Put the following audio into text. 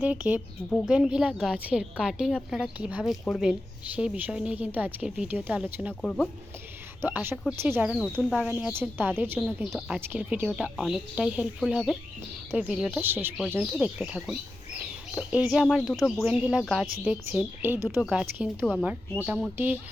আপনাদেরকে বুগেনভিলা গাছের কাটিং আপনারা কিভাবে করবেন সেই বিষয় নিয়ে কিন্তু আজকের ভিডিওতে আলোচনা করব। তো আশা করছি যারা নতুন বাগানি আছেন তাদের জন্য কিন্তু আজকের ভিডিওটা অনেকটাই হেল্পফুল হবে। তো এই ভিডিওটা শেষ পর্যন্ত দেখতে থাকুন। তো এই যে আমার দুটো বুগেনভিলা গাছ দেখছেন, এই দুটো গাছ কিন্তু আমার মোটামুটি